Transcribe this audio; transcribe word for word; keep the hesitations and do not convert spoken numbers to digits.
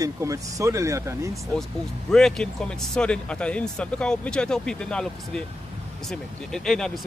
Cometh suddenly at an instant. Whose, whose breaking cometh sudden at an instant. Because me try to tell people now look to see the, you see me, it ain't not.